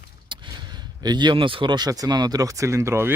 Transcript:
Є в нас хороша ціна на трьохциліндрові.